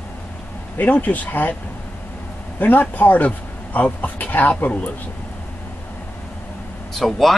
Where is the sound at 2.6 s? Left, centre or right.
Left.